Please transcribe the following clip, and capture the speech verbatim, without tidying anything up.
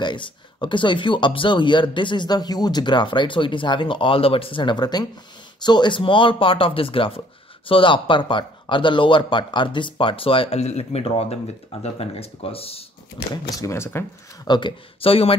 Guys. Okay, so if you observe here, this is the huge graph, right? So it is having all the vertices and everything. So a small part of this graph, so the upper part or the lower part or this part. So I, I let me draw them with other pen, guys, because okay, just give me a second. Okay, so you might